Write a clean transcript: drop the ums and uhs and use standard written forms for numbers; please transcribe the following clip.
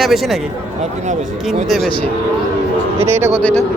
বেশি নাকি? কিনতে বেশি। এটা কত এটা?